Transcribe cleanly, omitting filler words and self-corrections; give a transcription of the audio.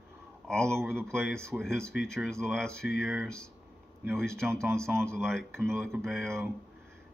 all over the place with his features the last few years. You know, he's jumped on songs with like Camila Cabello.